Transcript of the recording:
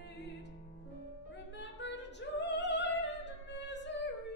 Remembered joy and misery.